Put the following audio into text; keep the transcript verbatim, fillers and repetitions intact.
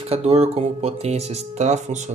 Amplificador como potência está funcionando.